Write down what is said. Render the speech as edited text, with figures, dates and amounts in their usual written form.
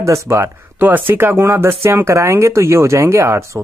10 बार, तो 80 का गुणा 10 से हम कराएंगे तो ये हो जाएंगे 800।